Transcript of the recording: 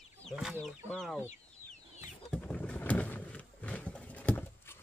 ตัวนี้เอาเปล่า